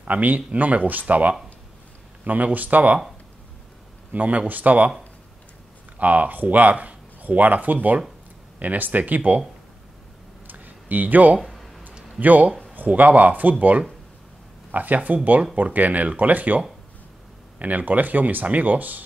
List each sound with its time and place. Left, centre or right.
0.0 s speech: right
4.1 s speech: right
5.9 s speech: right
10.4 s a sound: right
11.3 s a sound: centre
12.2 s speech: right